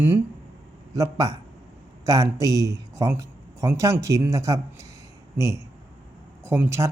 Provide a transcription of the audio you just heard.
ลปะ การตีของช่างขิมนะครับ นี่ คมชัด